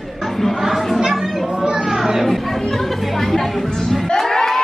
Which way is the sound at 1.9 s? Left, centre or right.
Centre.